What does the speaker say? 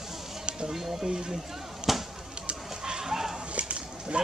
ទៅមកពីនេះ។